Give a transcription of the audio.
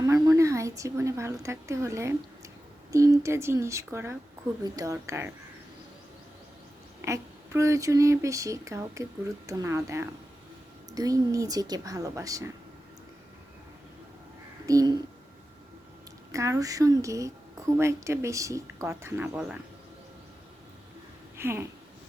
আমার মনে হয় জীবনে ভালো থাকতে হলে তিনটা জিনিস করা খুবই দরকার। এক, প্রয়োজনের বেশি কাউকে গুরুত্ব না দেওয়া। দুই, নিজেকে ভালোবাসা। তিন, কারোর সঙ্গে খুব একটা বেশি কথা না বলা। হ্যাঁ।